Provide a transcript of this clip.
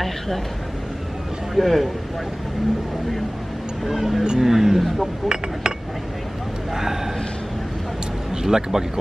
Eigenlijk. Dat is een lekker bakje koffie.